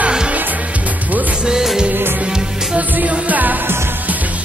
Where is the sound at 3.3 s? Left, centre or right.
Right.